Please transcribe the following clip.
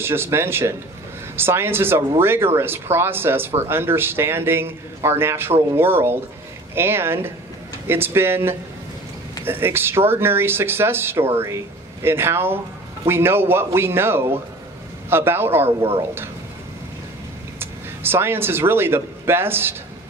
Just mentioned. Science is a rigorous process for understanding our natural world, and it's been an extraordinary success story in how we know what we know about our world. Science is really the best